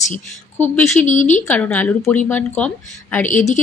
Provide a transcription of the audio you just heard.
খুব বেশি নিইনি কারণ আলুর পরিমাণ কম। আর এদিকে।